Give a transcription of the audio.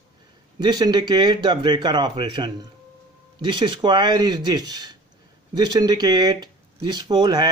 This indicates the breaker operation. This square is this. This indicates this pole.